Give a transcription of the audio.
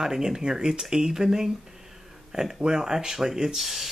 Hiding in here. It's evening, and well, actually it's